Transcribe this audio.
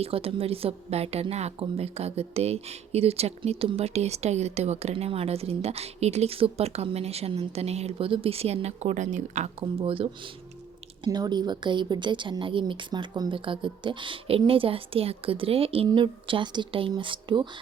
ಕೊತ್ತಂಬರಿ ಸೊಪ್ಪು ಬ್ಯಾಟರ್ನ ಹಾಕ್ಕೊಬೇಕಾಗುತ್ತೆ. ಇದು ಚಟ್ನಿ ತುಂಬ ಟೇಸ್ಟಾಗಿರುತ್ತೆ ಒಗ್ಗರಣೆ ಮಾಡೋದ್ರಿಂದ. ಇಡ್ಲಿಗೆ ಸೂಪರ್ ಕಾಂಬಿನೇಷನ್ ಅಂತಲೇ ಹೇಳ್ಬೋದು. ಬಿಸಿ ಅನ್ನ ಕೂಡ ನೀವು ಹಾಕ್ಕೊಬೋದು. ನೋಡಿ, ಇವಾಗ ಕೈ ಬಿಡದೆ ಚೆನ್ನಾಗಿ ಮಿಕ್ಸ್ ಮಾಡ್ಕೊಬೇಕಾಗುತ್ತೆ. ಎಣ್ಣೆ ಜಾಸ್ತಿ ಹಾಕಿದ್ರೆ ಇನ್ನೂ ಜಾಸ್ತಿ ಟೈಮಷ್ಟು.